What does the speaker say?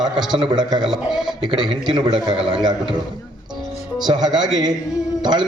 ಆ ಕಷ್ಟನೂ ಬಿಡೋಕ್ಕಾಗಲ್ಲ, ಈ ಕಡೆ ಹೆಂಡ್ತಿನೂ ಬಿಡೋಕ್ಕಾಗಲ್ಲ, ಹಂಗಾಗ್ಬಿಟ್ರು. ಸೊ ಹಾಗಾಗಿ ತಾಳ್ಮೆ.